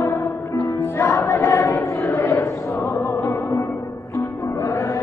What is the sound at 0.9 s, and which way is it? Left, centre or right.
Music, left.